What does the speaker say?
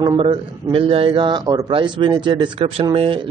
Number मिल जाएगा और price भी नीचे डिस्क्रिप्शन में।